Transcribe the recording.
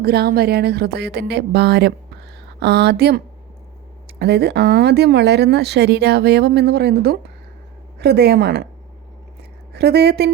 Gram വരെയാണ് ഹൃദയത്തിൻ്റെ ഭാരം. ആദ്യം വളരുന്ന ശരീരാവയവം എന്ന് പറയുന്നതും ഹൃദയമാണ്. ഹൃദയത്തിൻ്റെ